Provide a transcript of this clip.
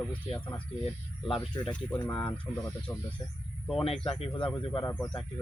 বুঝতেই আছেন আজকের লাভ স্টোরিটা কী পরিমাণ সুন্দর হতে চলতেছে। তো অনেক চাকরি খোঁজাখুঁজি করার পর চাকরি।